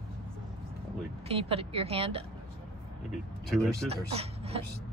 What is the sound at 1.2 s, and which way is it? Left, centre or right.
Speech, centre.